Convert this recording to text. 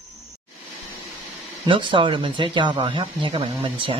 Nước sôi rồi mình sẽ cho vào hấp nha các bạn. Mình sẽ